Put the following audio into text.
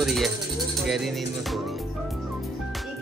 रही है, गहरी नींद में सो रही है।